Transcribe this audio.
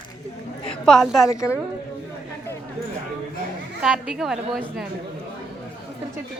పాల తాలికలు, కార్తీక వనభోజనాలు, ఉసిరి చెట్టు.